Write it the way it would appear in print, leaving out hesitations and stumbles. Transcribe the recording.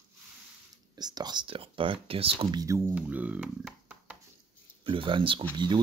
Starter Pack, Scooby-Doo, le van Scooby-Doo.